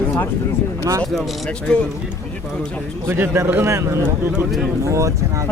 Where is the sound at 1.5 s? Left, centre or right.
Centre.